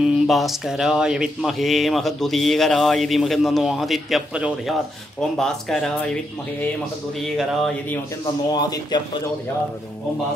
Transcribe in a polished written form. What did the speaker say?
ഭാസ്കരായ വിദ്മഹേ മഹദ്യുതീകരായ ധീമഹി തന്നോ ആദിത്യ പ്രചോദയാത്. ഓം ഭാസ്കരായ വിദ്മഹേ മഹദ്യുതീകരായ ധീമഹി തന്നോ ആദിത്യ പ്രചോദയാത്. ഓം.